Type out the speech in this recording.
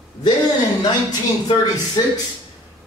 Then in 1936,